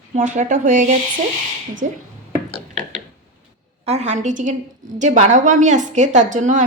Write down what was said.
মশলাটা হয়ে গেছে যে। আর হান্ডি চিকেন যে বানাবো আমি আজকে, তার জন্য।